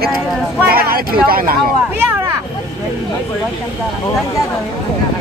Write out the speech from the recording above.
不要啦。